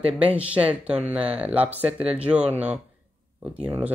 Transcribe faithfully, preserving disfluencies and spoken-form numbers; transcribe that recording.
Ben Shelton, l'upset del giorno. Oddio, non lo so.